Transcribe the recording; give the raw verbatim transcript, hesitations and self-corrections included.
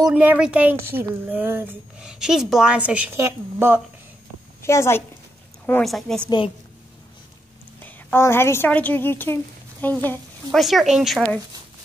And everything. She loves it. She's blind, so she can't buck. She has like horns like this big. Um, have you started your YouTube thing yet? What's your intro?